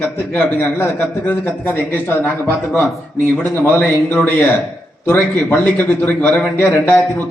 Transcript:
கத்துக்க அப்படிங்கிறாங்களே, அதை கத்துக்கிறது கத்துக்காது எங்க இஷ்டம், அதை நாங்கள் பார்த்துக்கிறோம், நீங்க விடுங்க. முதல்ல எங்களுடைய துறைக்கு, பள்ளிக்கல்வித்துறைக்கு வர வேண்டிய 2100.